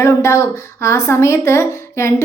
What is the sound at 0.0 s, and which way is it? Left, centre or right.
Speech, left.